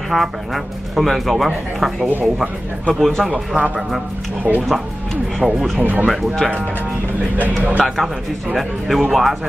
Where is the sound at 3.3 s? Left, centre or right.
Right.